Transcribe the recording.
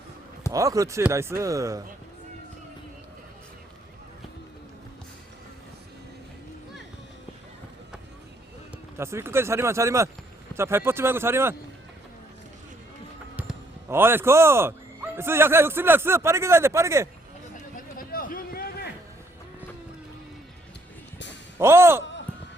아, 그렇지. Nice. 자, 수비 끝까지 자리만, 자리만. 자, 발 뻗지 말고 자리만. Nice cut. Nice, 역습, 역습, 역습. 빠르게 가야 돼, 빠르게. 어!